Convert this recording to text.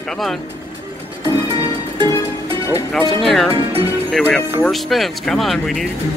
Come on. Oh, nothing there. Okay, we have 4 spins. Come on, we need